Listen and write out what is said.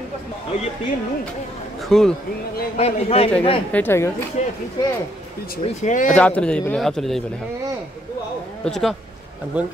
Cool. Hey tiger, hey tiger. अच्छा आप चले जाइए पहले, आप चले जाइए पहले। हाँ Ruchika, I'm going.